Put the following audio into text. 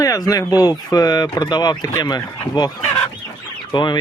Я з них був, продавав такими двох. По-моєму,